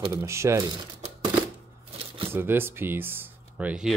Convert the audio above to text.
with a machete. So this piece right here.